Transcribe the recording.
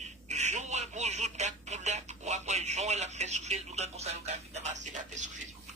Jou pou jou, dat pou dat, w ap wè jan w wè l ap fè sou Facebook la, konsa yo ka vin ranmase l atè sou Facebook.